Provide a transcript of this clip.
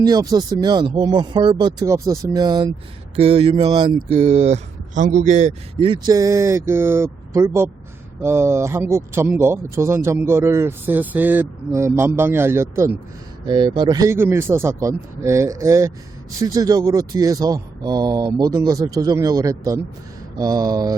이 없었으면, 호머 헐버트가 없었으면 그 유명한 그 한국의 일제 그 불법 한국 점거, 조선 점거를 세 만방에 알렸던 바로 헤이그 밀사 사건에 실질적으로 뒤에서 모든 것을 조종력을 했던.